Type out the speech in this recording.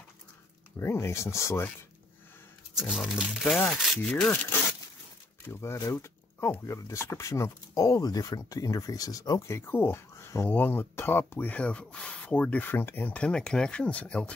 Very nice and slick. And on the back here, peel that out. Oh, we got a description of all the different interfaces. Okay, cool. Along the top, we have four different antenna connections, an LT